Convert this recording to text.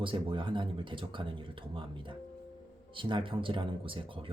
곳에 모여 하나님을 대적하는 일을 도모합니다. 시날 평지라는 곳에 거류.